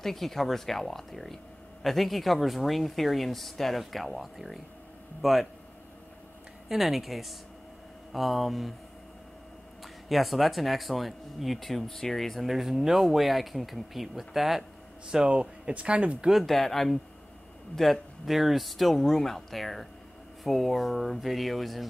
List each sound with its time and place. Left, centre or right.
0.0 s speech: centre
6.7 s speech: centre
10.0 s speech: centre
15.0 s speech: centre
16.4 s speech: centre